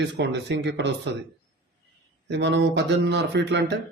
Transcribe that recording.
తీసుకోండి, సింక్ ఇక్కడ వస్తుంది. ఇది మనం 18.5 ఫీట్లు అంటే.